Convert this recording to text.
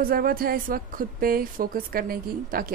ज़रूरत है इस वक्त खुद पे फोकस करने की, ताकि।